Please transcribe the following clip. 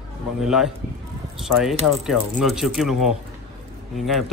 Mọi người lấy xoáy theo kiểu ngược chiều kim đồng hồ thì ngay lập tức.